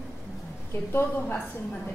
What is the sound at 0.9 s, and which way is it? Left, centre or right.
Speech, left.